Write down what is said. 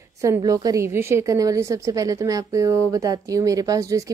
Sunblock का review share करने वाली हूँ। सबसे पहले तो मैं आपको बताती हूँ मेरे पास जो इसकी।